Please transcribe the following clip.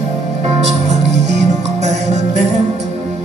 Zolang je hier nog bij me bent.